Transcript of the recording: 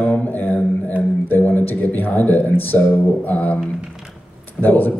And they wanted to get behind it, and so that was a